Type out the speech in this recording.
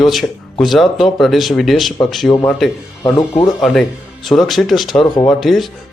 છે. ગુજરાતનો પ્રદેશ વિદેશ પક્ષીઓ માટે અનુકૂળ અને સુરક્ષિત સ્થળ હોવાથી.